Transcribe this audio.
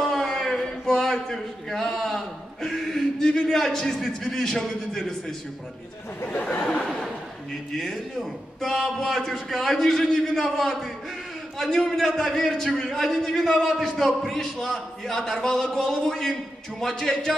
Ой, батюшка, не вели отчислить, вели еще на неделю сессию продлить. Неделю? Да, батюшка, они же не виноваты. Они у меня доверчивые, они не виноваты, что пришла и оторвала голову им чумачечая.